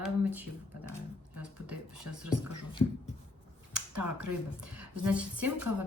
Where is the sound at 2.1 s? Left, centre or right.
Right.